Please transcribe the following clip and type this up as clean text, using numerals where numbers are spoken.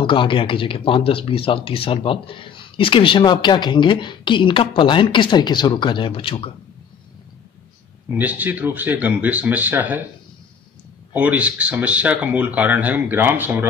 होगा आगे आगे जाके 5, 10, 20 साल, 30 साल बाद। इसके विषय में आप क्या कहेंगे कि इनका पलायन किस तरीके से रोका जाए बच्चों का? निश्चित रूप से गंभीर समस्या है और इस समस्या का मूल कारण है ग्राम।